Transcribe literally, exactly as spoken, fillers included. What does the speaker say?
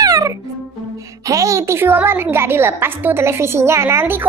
Hey T V Woman, nggak dilepas tuh televisinya, nanti.